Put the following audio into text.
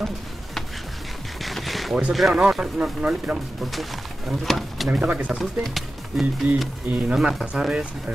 O eso creo, no le tiramos. Entonces, tenemos esta dinamita para que se asuste y nos mata, ¿sabes?